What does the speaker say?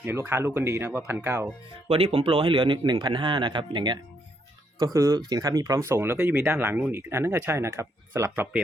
เดี๋ยวลูกค้ารู้กันดีนะว่า1,900วันนี้ผมโปรให้เหลือ1,500นะครับ อย่างเงี้ย ก็คือสินค้ามีพร้อมส่งแล้วก็ยังมีด้านหลังนู่นอีก อันนั้นก็ใช่นะครับ สลับปรับเปลี่ยน